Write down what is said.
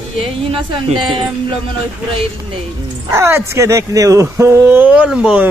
Ie, ino asa andeha milomanao i Borahelinay? Ah, tsika ndraiky ne olo mbô.